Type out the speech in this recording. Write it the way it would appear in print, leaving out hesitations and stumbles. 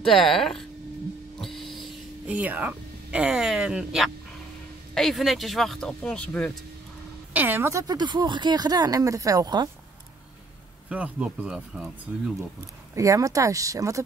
Daar. Ja. En ja. Even netjes wachten op onze beurt. En wat heb ik de vorige keer gedaan en met de velgen? Velgdoppen eraf gehaald, de wieldoppen. Ja, maar thuis. En wat heb